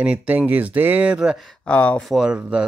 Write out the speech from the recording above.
Anything is there for the